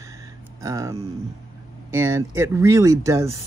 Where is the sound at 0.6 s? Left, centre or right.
Centre.